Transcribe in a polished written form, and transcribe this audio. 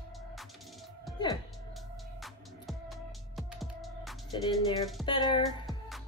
There. Fit in there better.